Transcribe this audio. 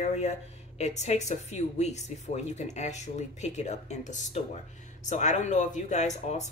Area, it takes a few weeks before you can actually pick it up in the store. So I don't know if you guys also